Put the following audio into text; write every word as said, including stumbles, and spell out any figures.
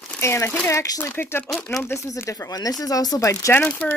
And I think I actually picked up, oh, no, this was a different one. This is also by Jennifer.